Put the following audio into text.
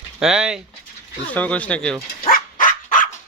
এই দুষ্টামি করিস না কেউ।